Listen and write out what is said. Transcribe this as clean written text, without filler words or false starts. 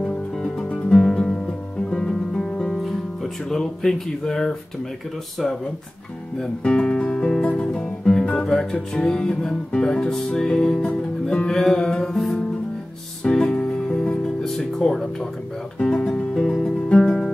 Put your little pinky there to make it a seventh, and then go back to G, and then back to C, and then F, C, the C chord I'm talking about.